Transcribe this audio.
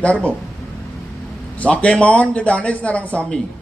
Darma. Sakémaon ida dané sinareng sami.